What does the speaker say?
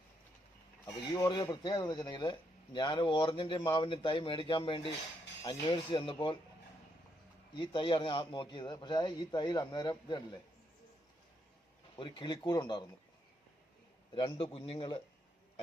അപ്പോൾ ഈ ഓറഞ്ചിന്റെ പ്രത്യേകത എന്ന് വെച്ചിട്ടുണ്ടെങ്കിൽ, ഞാൻ ഓറഞ്ചിന്റെയും മാവിന്റെയും തൈ മേടിക്കാൻ വേണ്ടി അന്വേഷിച്ച് ചെന്നപ്പോൾ ഈ തൈ ആണ് ഞാൻ നോക്കിയത്. പക്ഷേ ഈ തൈയിൽ അന്നേരം ഇത് കണ്ടില്ലേ, ഒരു കിളിക്കൂടുണ്ടായിരുന്നു. രണ്ട് കുഞ്ഞുങ്ങൾ.